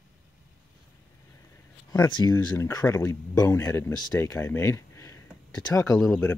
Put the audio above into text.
Let's use an incredibly boneheaded mistake I made to talk a little bit